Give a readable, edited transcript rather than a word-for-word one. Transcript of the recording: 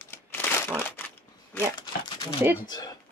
Right. Yep, that's it.